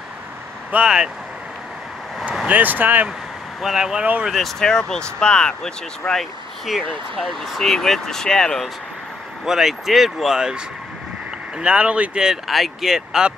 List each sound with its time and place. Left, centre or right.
0.8 s speech: centre
2.4 s speech: right
3.6 s speech: centre
4.3 s speech: centre
6.8 s speech: centre
9.4 s speech: centre
12.4 s speech: centre